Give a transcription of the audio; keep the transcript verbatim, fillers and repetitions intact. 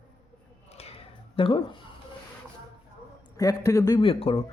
দেখো, এক থেকে দুই বিয়োগ করো।